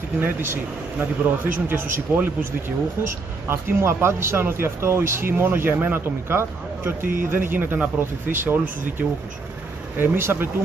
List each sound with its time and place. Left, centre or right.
0.2 s speech: right